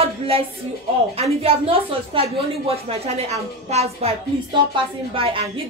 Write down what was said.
God bless you all. And if you have not subscribed, you only watch my channel and pass by, please stop passing by and hit.